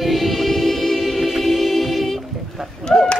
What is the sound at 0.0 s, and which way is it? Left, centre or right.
Choir, centre.